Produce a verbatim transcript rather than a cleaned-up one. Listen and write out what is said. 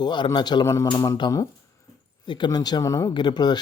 అరుణాచలం అని మనం అంటాము. ఇక్కడ నుంచే మనము గిరి ప్రదక్షిణ.